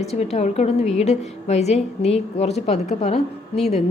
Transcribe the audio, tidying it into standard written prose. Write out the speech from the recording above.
വിട്ട് അവൾക്ക് അവിടെ നിന്ന് വീട്. വൈജയ്, നീ കുറച്ച് പതുക്കെ പറ. നീ ഇതെന്ത്?